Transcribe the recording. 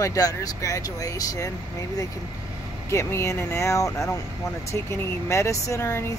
My daughter's graduation. Maybe they can get me in and out. I don't want to take any medicine or anything.